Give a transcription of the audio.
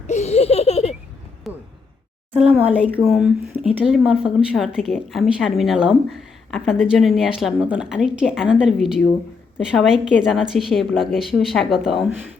আসসালামু আলাইকুম। ইটালির মনফালকোন শহর থেকে আমি শারমিন আলম আপনাদের জন্য নিয়ে আসলাম নতুন আরেকটি অ্যানাদার ভিডিও। তো সবাইকে জানাচ্ছি সেই ব্লগে সুস্বাগতম।